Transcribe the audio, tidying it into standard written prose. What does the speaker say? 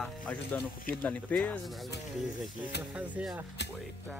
Ajudando o Cupido na limpeza. Na limpeza aqui para fazer a.